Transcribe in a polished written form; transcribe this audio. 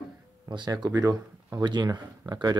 Vlastně jakoby do hodin na každé.